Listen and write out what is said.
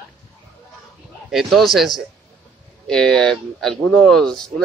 Entonces, una